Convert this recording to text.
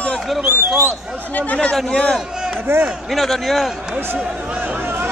ماسبيرو بالرصاص. مينا دانيال، مينا دانيال.